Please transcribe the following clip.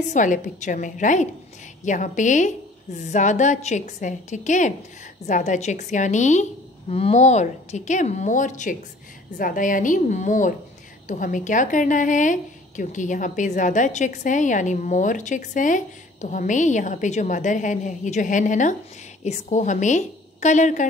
इस वाले पिक्चर में, राइट, यहाँ पे ज़्यादा चिक्स हैं, ठीक है, ज़्यादा चिक्स यानी मोर, ठीक है, मोर चिक्स, ज़्यादा यानी मोर। तो हमें क्या करना है, क्योंकि यहाँ पे ज़्यादा चिक्स हैं यानी मोर चिक्स हैं, तो हमें यहाँ पे जो मदर हैन है, ये जो हैन है ना, इसको हमें कलर करना।